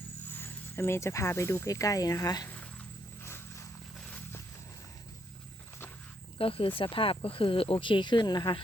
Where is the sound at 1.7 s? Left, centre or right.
Left.